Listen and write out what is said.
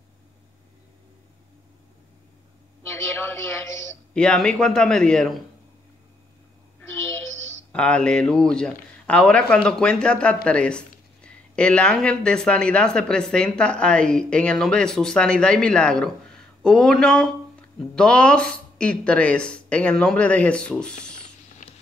Me dieron 10. ¿Y a mí cuántas me dieron? 10. Aleluya. Ahora cuando cuente hasta 3, el ángel de sanidad se presenta ahí, en el nombre de su sanidad y milagro. 1, 2 y 3, en el nombre de Jesús.